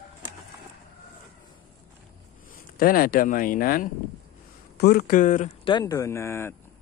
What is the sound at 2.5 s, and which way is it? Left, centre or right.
Speech, left.